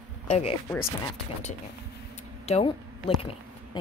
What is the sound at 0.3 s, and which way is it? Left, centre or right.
Speech, left.